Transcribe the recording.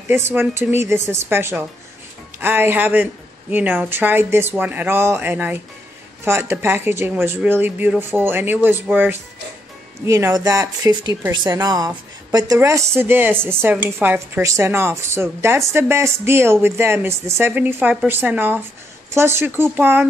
This one, to me, this is special. I haven't, you know, tried this one at all, and I thought the packaging was really beautiful, and it was worth, you know, that 50% off. But the rest of this is 75% off. So that's the best deal with them, is the 75% off plus your coupon.